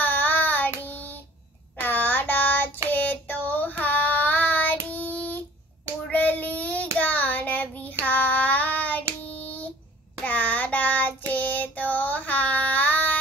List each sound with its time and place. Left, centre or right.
0.0 s child singing: left